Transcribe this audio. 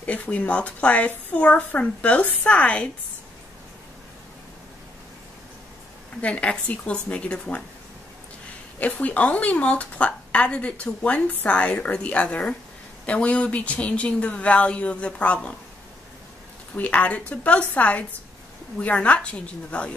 If we multiply 4 from both sides, then x equals negative 1. If we only added it to one side or the other, then we would be changing the value of the problem. If we add it to both sides, we are not changing the value.